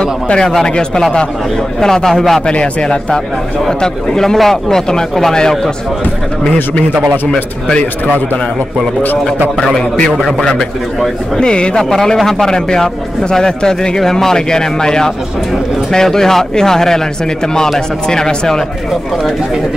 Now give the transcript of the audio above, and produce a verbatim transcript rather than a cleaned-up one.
Perjantainakin, jos pelataan, pelataan hyvää peliä siellä, että, että kyllä mulla on luotto kova meidän joukkueessa. Mihin, mihin tavallaan sun mielestä peli sitten kaatui tänään loppujen lopuksi? Että Tappara oli piirun verran parempi? Niin, Tappara oli vähän parempi ja me sai tehtyä tietenkin yhden maalinkin enemmän ja me ei oltu ihan, ihan hereillä niissä niiden maaleissa, että siinä kanssa se oli.